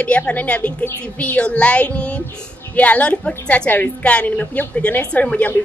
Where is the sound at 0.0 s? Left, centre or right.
Centre.